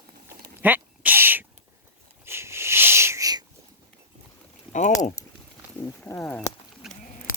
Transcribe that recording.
แฮะ เอ้า